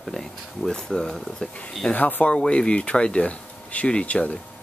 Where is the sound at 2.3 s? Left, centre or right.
Centre.